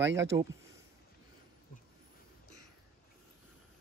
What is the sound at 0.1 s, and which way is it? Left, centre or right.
Speech, centre.